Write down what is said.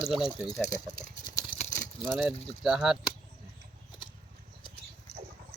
নাই তো ইসাকের সাথে, মানে তাহার।